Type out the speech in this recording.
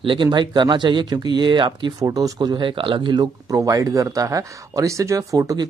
लेकिन भाई करना चाहिए, क्योंकि ये आपकी फोटोज को जो है एक अलग ही लुक प्रोवाइड करता है और इससे जो है फोटो की